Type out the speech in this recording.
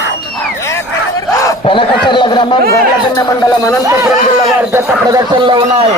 పెనకచర్ల గ్రామం, గొర్లదిన్నె మండలం, అనంతపురం జిల్లా వారి జత ప్రదర్శనలో ఉన్నాయి.